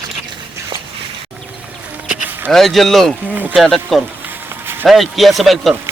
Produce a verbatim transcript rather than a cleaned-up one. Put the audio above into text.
এই জেল্লো, ওকে অ্যাটাক কর। এই কি আছে বাইর কর।